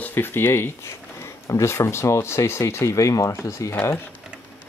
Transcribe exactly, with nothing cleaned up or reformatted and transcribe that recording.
fifty each. I'm just from some old C C T V monitors he had.